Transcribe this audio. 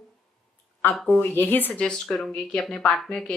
आपको यही सजेस्ट करूंगी कि अपने पार्टनर के